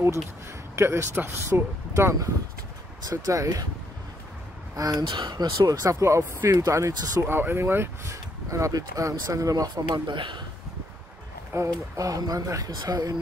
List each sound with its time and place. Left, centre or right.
0.7 s speech: right
3.1 s speech: right
4.7 s speech: right
7.2 s speech: right
8.5 s speech: right
11.5 s speech: right
11.9 s speech: right